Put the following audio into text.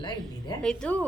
ಇಲ್ಲಿದೆ. ಇದು.